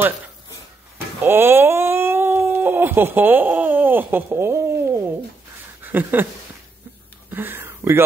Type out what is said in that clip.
Oh! We got